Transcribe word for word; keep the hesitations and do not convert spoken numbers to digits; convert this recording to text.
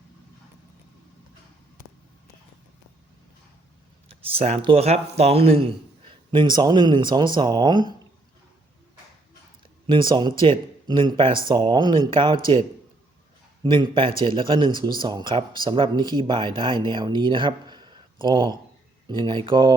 สามตัวครับตองหนึ่ง หนึ่งสองหนึ่งหนึ่งสองสอง หนึ่งสองเจ็ดหนึ่งแปดสองหนึ่งเก้าเจ็ด หนึ่งแปดเจ็ดแล้วก็หนึ่งศูนย์สองครับสำหรับนิกกี้บายได้แนวนี้นะครับ ก็ ยังไงก็